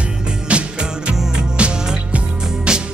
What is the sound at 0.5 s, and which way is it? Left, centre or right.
Music, right.